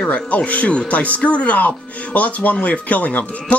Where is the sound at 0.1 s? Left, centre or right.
Left.